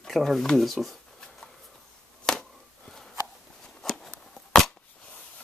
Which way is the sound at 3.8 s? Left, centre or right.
Centre.